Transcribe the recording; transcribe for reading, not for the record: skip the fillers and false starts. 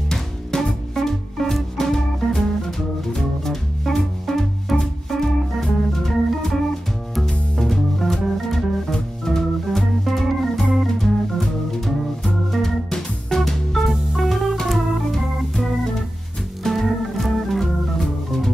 (no speech)